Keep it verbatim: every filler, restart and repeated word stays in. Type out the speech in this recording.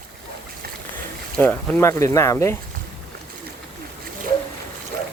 เออเพิ่นมักเล่นน้ำเด้